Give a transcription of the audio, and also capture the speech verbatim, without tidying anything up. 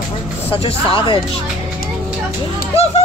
Such a savage.